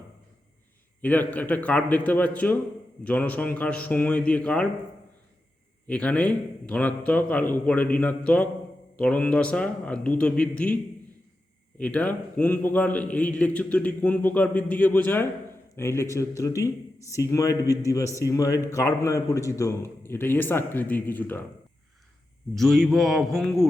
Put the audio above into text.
এটা একটা কার্ভ দেখতে পাচ্ছ, জনসংখ্যার সময় দিয়ে কার্ভ। এখানে ধনাত্মক আর উপরে ঋণাত্মক, ত্বরণ দশা আর দ্রুত বৃদ্ধি। এটা কোন প্রকার, এই লেখচিত্রটি কোন প্রকার বৃদ্ধিকে বোঝায়? এই লেখচিত্রটি সিগময়েড বৃদ্ধি বা সিগময়েড কার্ভ নামে পরিচিত। এটা এস আকৃতির কিছুটা। জৈব অভঙ্গুর।